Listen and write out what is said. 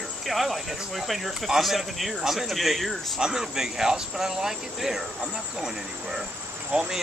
Yeah, I like it. We've been here 57 years, 58 years. I'm in a big house, but I like it there. I'm not going anywhere. Call me.